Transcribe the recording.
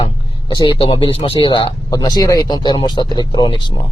Kasi ito mabilis masira. Pag nasira itong thermostat electronics mo,